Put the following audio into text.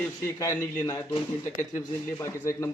Thrips ही काय निघली नाही, 2-3% थ्रिप्स निघली, बाकीचा एक नंबर.